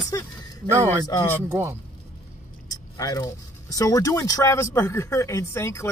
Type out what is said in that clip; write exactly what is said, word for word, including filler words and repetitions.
No, I, he's um, from Guam. I don't. So we're doing Travis Burger in Saint Clair.